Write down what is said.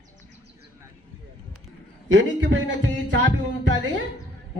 ఎనికి పోయిన చెయ్యి చాపి ఉంటది.